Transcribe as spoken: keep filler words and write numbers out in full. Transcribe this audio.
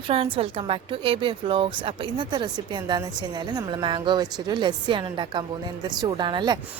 Friends, welcome back to A B F vlogs. അപ്പോൾ ഇന്നത്തെ recipe എന്താണെന്ന് വെച്ച് കഴിഞ്ഞാൽ നമ്മൾ മാംഗോ വെച്ചൊരു ലസ്സിയാണ് ഉണ്ടാക്കാൻ പോകുന്നത്. എന്തൊരു ചൂടാണല്ലേ.